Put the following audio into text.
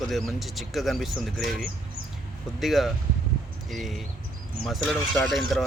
కొద్దిగా మంచి చిక్కగా కనిపిస్తుంది గ్రేవీ. కొద్దిగా ఇది మసలడం స్టార్ట్ అయిన తర్వాత.